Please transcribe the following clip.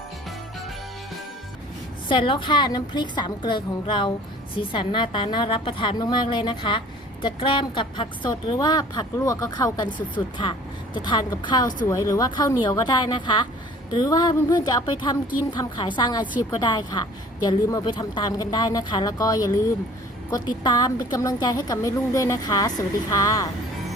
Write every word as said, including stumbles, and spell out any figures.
เสร็จแล้วค่ะน้ำพริกสามเกลอของเรา สีสันหน้าตาน่ารับประทานมากๆเลยนะคะ จะแกล้มกับผักสดหรือว่าผักลวกก็เข้ากันสุดๆค่ะ จะทานกับข้าวสวยหรือว่าข้าวเหนียวก็ได้นะคะ หรือว่าเพื่อนๆจะเอาไปทำกินทำขายสร้างอาชีพก็ได้ค่ะ อย่าลืมเอาไปทำตามกันได้นะคะ แล้วก็อย่าลืมกดติดตามเป็นกำลังใจให้กับแม่ลุงด้วยนะคะ สวัสดีค่ะ